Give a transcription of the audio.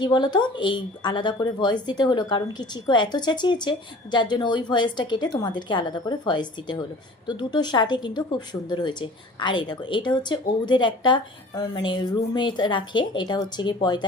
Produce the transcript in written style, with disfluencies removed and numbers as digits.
কি বলতো, এই আলাদা করে ভয়েস দিতে হলো, কারণ কি চিকো এত চেঁচিয়েছে, যার জন্য ওই ভয়েসটা কেটে তোমাদেরকে আলাদা করে ভয়েস দিতে হলো। তো দুটো শার্টই কিন্তু খুব সুন্দর হয়েছে। আর এই দেখো, এটা হচ্ছে ওদের একটা মানে রুমে রাখে, এটা হচ্ছে গিয়ে।